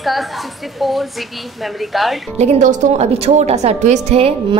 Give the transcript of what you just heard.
का 64 GB memory card. लेकिन दोस्तों अभी छोटा सा ट्विस्ट है।